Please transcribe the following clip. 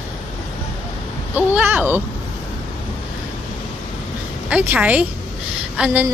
Oh, wow. Okay. And then